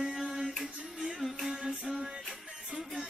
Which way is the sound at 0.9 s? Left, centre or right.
Centre.